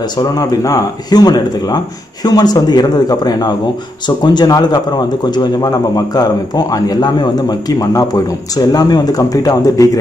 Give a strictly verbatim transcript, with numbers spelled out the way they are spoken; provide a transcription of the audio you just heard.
சொல்லணும் அப்படின்னா ஹியூமன் எடுத்துக்கலாம். ஹியூமன்ஸ் வந்து இறந்ததுக்கப்புறம் என்ன ஆகும்? ஸோ கொஞ்ச நாளுக்கு அப்புறம் வந்து கொஞ்சம் கொஞ்சமாக நம்ம மக்க ஆரம்பிப்போம். அண்ட் எல்லாமே வந்து மக்கி மண்ணாக போயிடும். ஸோ எல்லாமே வந்து கம்ப்ளீட்டாக வந்து டீக்ரேட்.